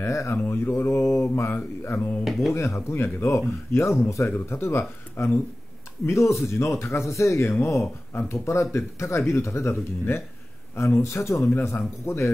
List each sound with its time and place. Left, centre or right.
0.0 s speech: left
1.5 s speech: left
2.2 s speech: centre
2.5 s speech: left
3.3 s speech: left
6.0 s speech: left